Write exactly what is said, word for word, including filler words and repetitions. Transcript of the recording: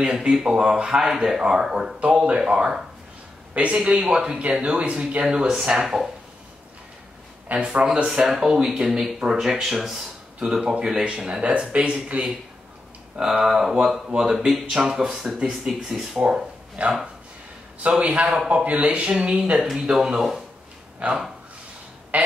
People how high they are or tall they are. Basically what we can do is we can do a sample. And from the sample we can make projections to the population. And that's basically uh, what, what a big chunk of statistics is for. Yeah? So we have a population mean that we don't know. Yeah?